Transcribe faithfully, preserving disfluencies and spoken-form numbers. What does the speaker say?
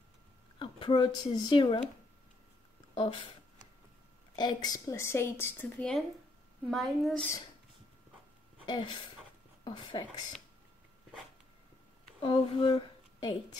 Approaches zero of x plus h to the n minus f of x over h.